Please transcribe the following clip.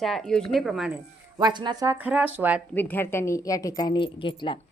योजनेप्रमाणे वाचनाचा खरा स्वाद विद्यार्थ्यांनी या ठिकाणी घेतला.